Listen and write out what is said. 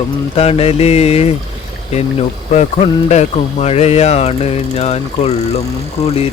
തണലേ, എന്നുപ്പ കൊണ്ട മഴയാണ് ഞാൻ കൊള്ളും കുളിര്.